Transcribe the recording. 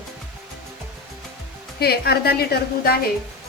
हे अर्धा लिटर दूध आहे.